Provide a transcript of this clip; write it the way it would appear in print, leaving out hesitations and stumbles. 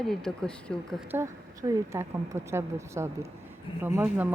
Do kościółka, kto czuje taką potrzebę w sobie, bo można.